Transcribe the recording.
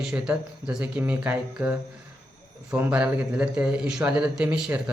Issue येतात, जसे की मी काय एक फॉर्म भरायला घेतलेलं, ते इश्यू आलेलं ते मी शेअर.